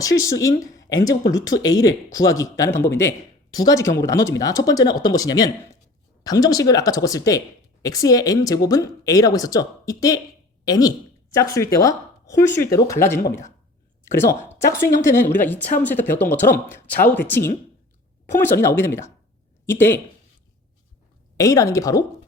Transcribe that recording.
실수인 n제곱분 루트 a를 구하기라는 방법인데 두 가지 경우로 나눠집니다. 첫 번째는 어떤 것이냐면 방정식을 아까 적었을 때 x의 n제곱은 a라고 했었죠. 이때 n이 짝수일 때와 홀수일 때로 갈라지는 겁니다. 그래서 짝수인 형태는 우리가 2차 함수에서 배웠던 것처럼 좌우 대칭인 포물선이 나오게 됩니다. 이때 a라는 게 바로